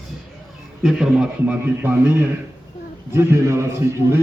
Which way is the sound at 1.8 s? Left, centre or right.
Right.